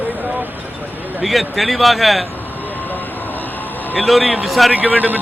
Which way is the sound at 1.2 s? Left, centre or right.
Centre.